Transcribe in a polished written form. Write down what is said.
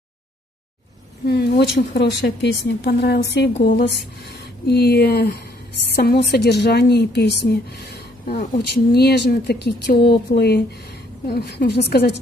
Очень хорошая песня. Понравился и голос, и само содержание песни. Очень нежные, такие теплые, можно сказать.